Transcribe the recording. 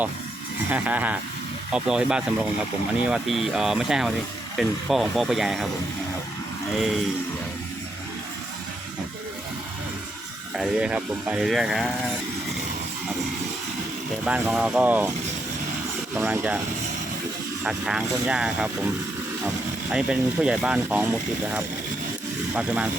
อบตที่บ้านสำโรงครับผมอันนี้ว่าที่ไม่ใช่ครับที่เป็นพ่อของพ่อผู้ใหญ่ครับผมนะครับเอ้ย ไปเรื่อยครับผมไปเรื่อยครับ ครับ แต่บ้านของเราก็ กำลังจะ ถักถางต้นหญ้าครับผมครับอันนี้เป็นผู้ใหญ่บ้านของหมู่10นะครับ บ้านประมาณ